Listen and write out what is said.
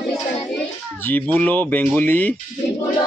Jibulo Benguli.